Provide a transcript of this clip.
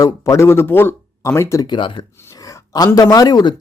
படுவது போல் அமைத்திருக்கிறார்கள். அந்த மாதிரி ஒரு